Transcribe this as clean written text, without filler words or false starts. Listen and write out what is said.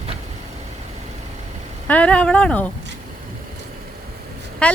ആരാ, അവളാണോ?